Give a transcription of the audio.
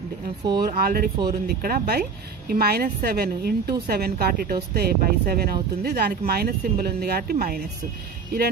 4 already 4 ఉంది ఇక్కడ, by ఈ -7 ఇంటూ 7 కాబట్టి ఇటు వస్తే బై 7 అవుతుంది. దానికి మైనస్ సింబల్ ఉంది కాబట్టి మైనస్. ఈ రెండు.